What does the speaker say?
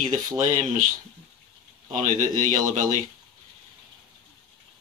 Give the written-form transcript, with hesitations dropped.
The flames on the yellow belly.